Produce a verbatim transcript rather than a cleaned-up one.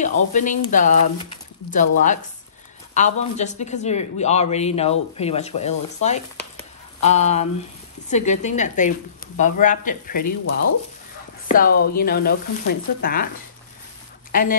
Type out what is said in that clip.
Opening the deluxe album just because we, we already know pretty much what it looks like. Um, it's a good thing that they bubble wrapped it pretty well. So, you know, no complaints with that. And then